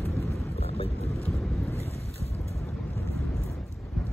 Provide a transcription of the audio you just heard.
3។